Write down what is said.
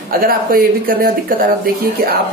अगर आपको ये भी करने का दिक्कत आ रहा है, देखिए कि आप।